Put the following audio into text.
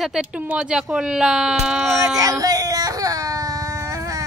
সাথে একটু মজা করলাম। মজা করলাম।